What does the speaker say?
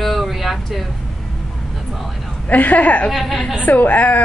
Reactive. That's all I know. So.